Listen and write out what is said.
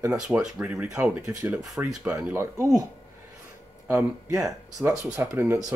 And that's why it's really, really cold. And it gives you a little freeze burn. You're like, ooh. Yeah, so that's what's happening at